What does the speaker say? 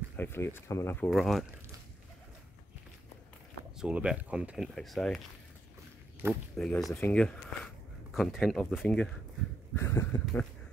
Hopefully it's coming up all right. It's all about content, they say. Oop, there goes the finger. Content of the finger.